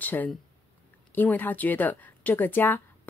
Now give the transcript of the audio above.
成，因为他觉得这个家。